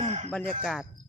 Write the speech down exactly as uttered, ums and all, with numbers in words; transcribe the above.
บรรยากาศ